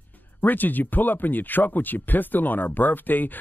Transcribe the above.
Richard, you pull up in your truck with your pistol on her birthday.